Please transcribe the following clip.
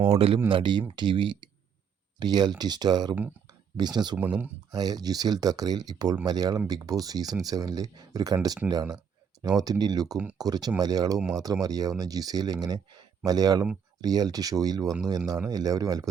മോഡലും നടിയും TV reality സ്റ്റാറും business വുമണും ആയ ജിസേൽ തക്രേൽ ഇപ്പോൾ മലയാളം big boss season 7-ലെ ഒരു കണ്ടസ്റ്റന്റാണ്. നോർത്ത് ഇന്ത്യൻ ലുക്കും കുറച്ച് മലയാളവും മാത്രം അറിയാവുന്ന ജിസേൽ എങ്ങനെ മലയാളം റിയാലിറ്റി ഷോയിൽ വന്നു എന്നാണ് എല്ലാവരും.